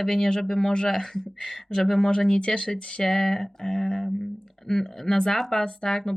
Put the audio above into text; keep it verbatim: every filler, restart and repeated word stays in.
Żeby może, żeby może nie cieszyć się na zapas, tak? No.